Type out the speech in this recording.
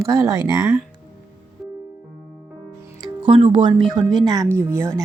ก็อร่อยนะ คนอุบลมีคนเวียดนามอยู่เยอะนะ